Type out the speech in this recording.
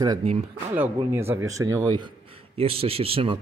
Średnim, ale ogólnie zawieszeniowo ich jeszcze się trzyma.